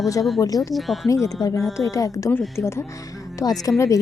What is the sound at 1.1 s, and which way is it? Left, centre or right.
Speech, left.